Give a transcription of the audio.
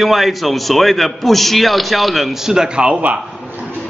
另外一种所谓的不需要教冷次的考法。